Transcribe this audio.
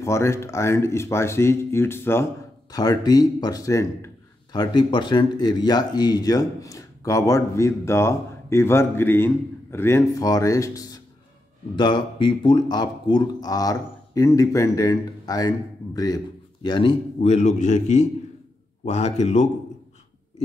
Forest and species its 30% area is covered with the evergreen rain forests. The people of Coorg are independent and brave. यानी वे लोग जो है कि वहाँ के लोग।